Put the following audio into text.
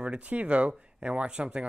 Over to TiVo and watch something.